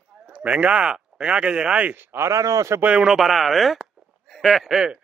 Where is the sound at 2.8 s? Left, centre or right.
Centre.